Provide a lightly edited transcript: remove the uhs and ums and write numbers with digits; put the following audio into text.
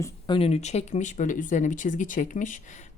Önünü çekmiş, böyle üzerine bir çizgi çekmiş.